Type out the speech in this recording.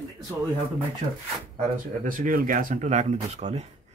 So you have to make sure residual gas అంటూ లేకుండా చూసుకోవాలి.